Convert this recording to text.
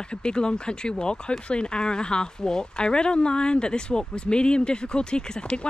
Like a big long country walk, hopefully an hour and a half walk. I read online that this walk was medium difficulty because I think